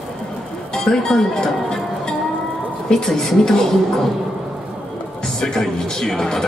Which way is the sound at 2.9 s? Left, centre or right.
Centre.